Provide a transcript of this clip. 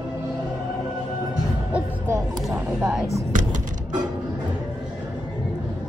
It's dead. Sorry, guys.